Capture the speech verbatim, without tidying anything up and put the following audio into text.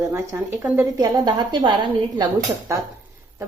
ना छान. एकंदरीत याला दहा ते बारा मिनिट लागू शकतात. तर.